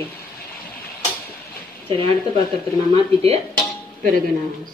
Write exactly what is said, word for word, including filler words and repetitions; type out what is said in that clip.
சரி, அடுத்த பாத்திரத்துக்கு நான் மாற்றிட்டு பிறகு நான்.